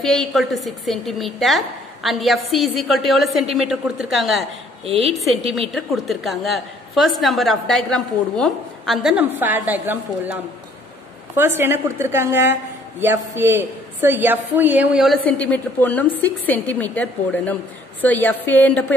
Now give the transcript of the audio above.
Equal to 6 centimeter and FC is equal to எவ்வளவு centimetre கொடுத்திருக்காங்க? 8 centimetre கொடுத்திருக்காங்க. First number of diagram போடுவோம், and then நம்ம fair diagram போடலாம். ஃபர்ஸ்ட் என்ன கொடுத்திருக்காங்க? FA. So F um A உம் எவ்வளவு சென்டிமீட்டர் போடணும்? 6 சென்டிமீட்டர் போடணும். So FA என்றப்ப.